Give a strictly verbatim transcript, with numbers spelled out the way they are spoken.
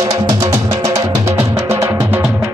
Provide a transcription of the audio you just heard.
(no speech)